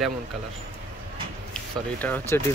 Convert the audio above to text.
Lemon colour, sorry এটা হচ্ছে।